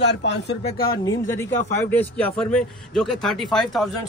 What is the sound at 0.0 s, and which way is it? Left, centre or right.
Speech, left.